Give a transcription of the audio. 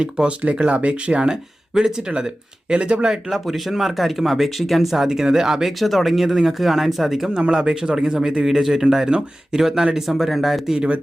പോസ്റ്റിലേക്കുള്ള അപേക്ഷയാണ് വിളിച്ചിട്ടുള്ളത്. Eligible ആയിട്ടുള്ള പുരുഷന്മാർക്കായിരിക്കും അപേക്ഷിക്കാൻ സാധിക്കുന്നത്. അപേക്ഷ തുടങ്ങിയത് നിങ്ങൾക്ക് കാണാൻ സാധിക്കും. നമ്മൾ അപേക്ഷ തുടങ്ങിയ സമയത്ത് വീഡിയോ ചെയ്തിട്ടുണ്ടായിരുന്നു. 24 ഡിസംബർ 2020.